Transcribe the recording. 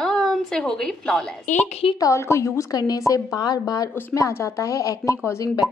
से हो गई फ्लॉलेस। एक ही टॉवल को यूज करने से बार बार उसमें आ जाता है एक्ने कॉजिंग।